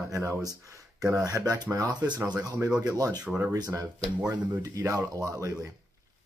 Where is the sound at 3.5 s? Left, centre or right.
Right.